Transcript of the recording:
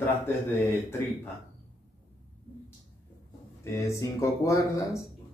Trastes de tripa. Tiene 5 cuerdas.